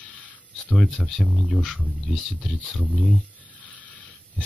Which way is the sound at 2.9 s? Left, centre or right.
Left.